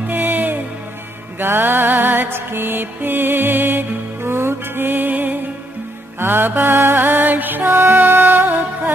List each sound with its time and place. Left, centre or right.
0.1 s music: right